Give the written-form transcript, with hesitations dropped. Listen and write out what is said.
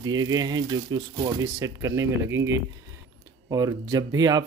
दिए गए हैं जो कि उसको अभी सेट करने में लगेंगे। और जब भी आप